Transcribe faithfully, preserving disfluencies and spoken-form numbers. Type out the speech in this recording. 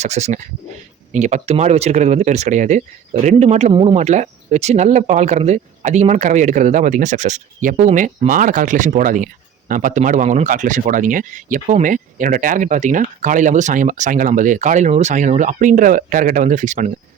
சக்ஸஸ்ங்க. நீங்கள் பத்து மாடு வச்சிருக்கிறது வந்து பெருசு கிடையாது. ரெண்டு மாட்டில் மூணு மாட்டில் வச்சு நல்ல பால் கறந்து அதிகமான கறவை எடுக்கிறது தான் பார்த்தீங்கன்னா சக்ஸஸ். எப்பவுமே மாடை கால்குலேஷன் போடாதீங்க. நான் பத்து மாடு வாங்கணும்னு கால்குலேஷன் போடாதீங்க. எப்போவுமே என்னோட டார்கெட் பார்த்தீங்கன்னா காலையில் ஐம்பது, சாயம் சாயங்காலம் ஐம்பது, காலையில் நூறு, சாயங்காலம் நூறு அப்படின்ற டார்கெட்டை வந்து ஃபிக்ஸ் பண்ணுங்கள்.